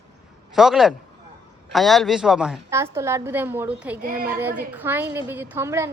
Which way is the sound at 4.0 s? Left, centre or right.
Right.